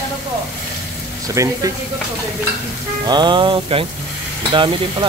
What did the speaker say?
Ano po? 70? Isang ikot po, 70. Ah, okay. Ang dami din pala.